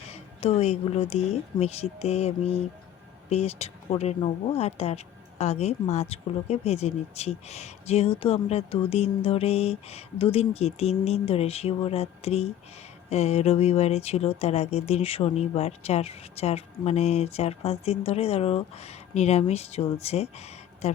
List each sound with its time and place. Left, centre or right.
0.1 s speech: left